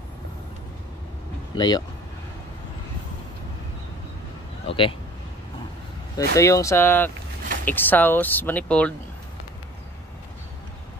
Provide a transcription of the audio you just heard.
Layo. Okay. So ito yung sa exhaust manifold.